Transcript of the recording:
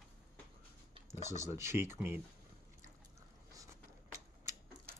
This is the cheek meat.